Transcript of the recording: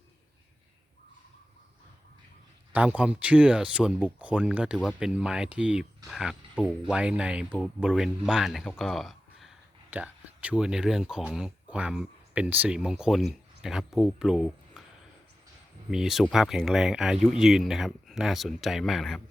ตามความเชื่อส่วนบุคคลก็ถือว่าเป็นไม้ที่หากปลูกไว้ในบริเวณบ้านนะครับ ก็ จะช่วยในเรื่องของความเป็นสิริมงคลนะครับ ผู้ปลูก มีสุขภาพแข็งแรงอายุยืนนะครับ น่าสนใจมากนะครับ